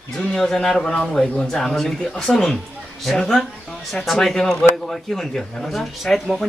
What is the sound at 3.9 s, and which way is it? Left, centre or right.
A man's voice, centre.